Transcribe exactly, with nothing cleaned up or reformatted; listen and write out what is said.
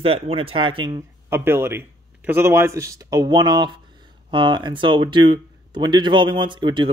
That when attacking ability, because otherwise it's just a one-off. Uh, and so it would do the when Digivolving once, it would do the